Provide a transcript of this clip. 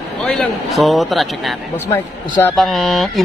Okay lang. So tara, check natin. Boss Mike, usapang